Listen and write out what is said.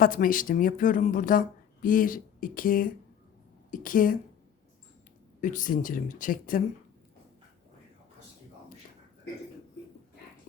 Kapatma işlemi yapıyorum burada. 1, 2, 2, 3 zincirimi çektim.